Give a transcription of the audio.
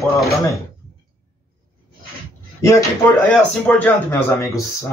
Temporal também. E aqui é assim por diante, meus amigos.